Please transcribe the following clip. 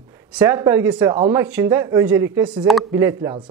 Seyahat belgesi almak için de öncelikle size bilet lazım.